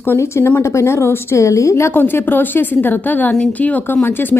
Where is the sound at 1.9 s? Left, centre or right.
Left.